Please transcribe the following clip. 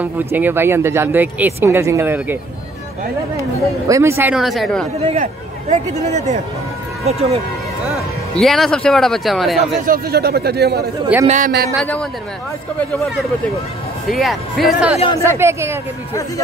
हम पूछेंगे भाई अंदर जान दो, एक सिंगल सिंगल करके। भाई मैं साइड होना, साइड होना। कितने देते हैं बच्चों को? ये है ना सबसे बड़ा बच्चा हमारे यहाँ पे। सबसे छोटा बच्चा जी हमारे। ये मैं जाऊँ अंदर, मैं। हाँ, इसको भेजो बाहर छोटे बच्चे को। ठीक है, फिर सब एक एक करके पीछे।